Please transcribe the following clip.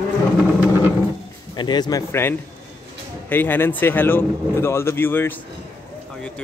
And here's my friend. Hey Hanan, say hello to all the viewers. How you doing?